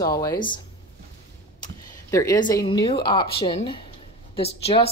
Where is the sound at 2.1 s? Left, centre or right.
Centre.